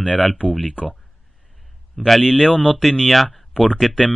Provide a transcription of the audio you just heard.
Funeral público. Galileo no tenía por qué temer.